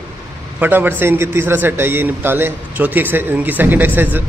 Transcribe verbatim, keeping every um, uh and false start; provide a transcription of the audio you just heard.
फटाफट से इनके तीसरा सेट है, ये निपटा लें। चौथी एक्सरसाइज इनकी सेकंड एक्सरसाइज।